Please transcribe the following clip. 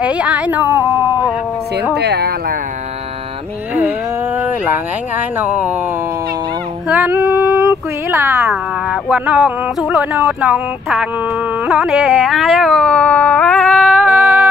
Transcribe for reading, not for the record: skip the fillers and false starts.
Ái ꞌnọ. Sín ꞌtẹ lả ꞌmí ơi, lăng ꞌéng ái ꞌnọ. ꞌHướn quí lả uôn ꞌnọng dú ꞌlội ꞌnột ꞌnọng thẳng ꞌnọ ꞌnê ái ơi.